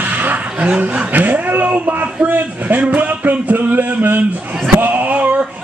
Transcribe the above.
Hello, my friends, and welcome to Lemon's Bar.